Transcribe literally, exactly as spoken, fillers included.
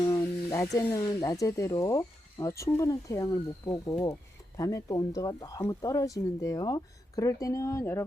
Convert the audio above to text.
낮에는 낮에대로 어, 충분한 태양을 못 보고 밤에 또 온도가 너무 떨어지는데요. 그럴 때는 여러분.